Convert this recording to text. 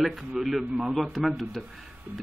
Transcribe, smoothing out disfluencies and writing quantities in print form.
بالك موضوع التمدد ده.